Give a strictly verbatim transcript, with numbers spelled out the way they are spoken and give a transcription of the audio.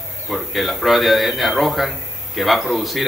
Porque las pruebas de A D N arrojan que va a producir.